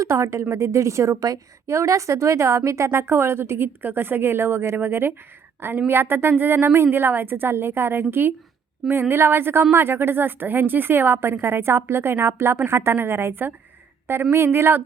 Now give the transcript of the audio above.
हॉटेलमध्ये 150 रुपये एवढे असतात वय तेव्हा. मी त्यांना खवळत होती की इतकं कसं गेलं वगैरे वगैरे. आणि मी आता त्यांचं त्यांना मेहंदी लावायचं चाललं आहे, कारण की मेहंदी लावायचं काम माझ्याकडेच असतं. ह्यांची सेवा आपण करायचं, आपलं काही ना, आपलं आपण हातानं करायचं. तर मेहंदी लाव.